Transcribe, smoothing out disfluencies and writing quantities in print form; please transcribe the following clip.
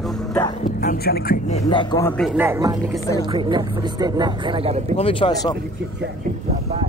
I'm tryna crit neck on her big neck. My nigga selling crit neck for the stick neck. And I got a big. Let me try something.